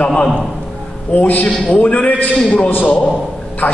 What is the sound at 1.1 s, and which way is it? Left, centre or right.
A man's voice, left.